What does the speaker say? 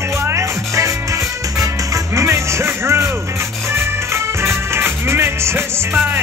Wild, makes her groove, makes her smile.